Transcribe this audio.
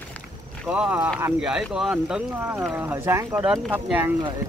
Có anh rể của anh Tuấn hồi sáng có đến thắp nhang rồi.